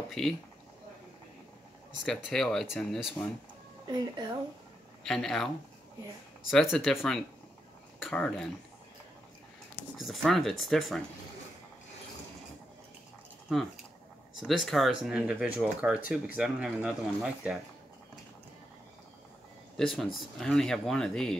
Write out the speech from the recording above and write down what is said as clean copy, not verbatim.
P. It's got taillights on this one. NL. NL? Yeah. So that's a different car then. Because the front of it's different. Huh. So this car is an individual car too, because I don't have another one like that. This one's, I only have one of these.